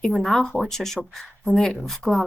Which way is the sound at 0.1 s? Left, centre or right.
Centre.